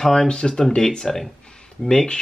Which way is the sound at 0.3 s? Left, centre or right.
Left.